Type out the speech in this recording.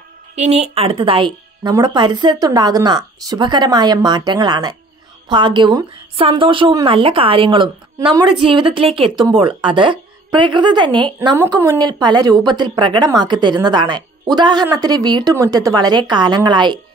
ഇനി അടുത്തതായി നമ്മുടെ പരിസരത്തുണ്ടാകുന്ന ശുഭകരമായ മാറ്റങ്ങളാണ്. ഭാഗ്യവും സന്തോഷവും നല്ല കാര്യങ്ങളും നമ്മുടെ ജീവിതത്തിലേക്ക് എത്തുമ്പോൾ അത് പ്രകൃതി തന്നെ നമുക്ക് മുന്നിൽ പല രൂപത്തിൽ പ്രകടമാക്കി തരുന്നതാണ്. ഉദാഹരണത്തിന് വീട്ടുമുറ്റത്ത് വളരെ കാലങ്ങളായി